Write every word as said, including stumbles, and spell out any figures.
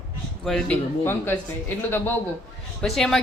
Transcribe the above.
વરડી પંકજભાઈ, એટલું તો બહુ બહુ. પછી એમાં.